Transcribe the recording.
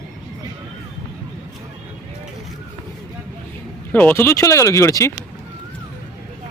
অত দূর চলে গেল কি করেছি?